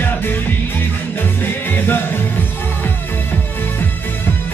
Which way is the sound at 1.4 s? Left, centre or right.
Left.